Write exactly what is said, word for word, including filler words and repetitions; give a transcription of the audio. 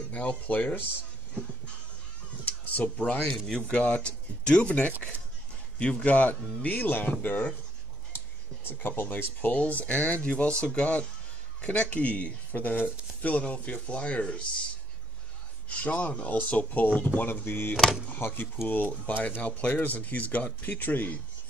Now players. So Brian, you've got Dubnyk, you've got Nylander. It's a couple nice pulls, and you've also got Konecny for the Philadelphia Flyers. Sean also pulled one of the Hockey Pool Buy It Now players, and he's got Petry.